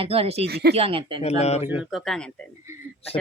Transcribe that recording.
ഷിജിക്കും അങ്ങനെ തന്നെ, സന്തോഷിനൊക്കെ അങ്ങനെ തന്നെ. പക്ഷെ.